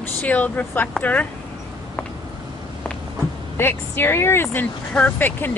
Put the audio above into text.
Shield reflector. The exterior is in perfect condition.